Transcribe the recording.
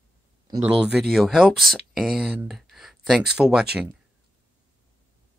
little video helps, and thanks for watching.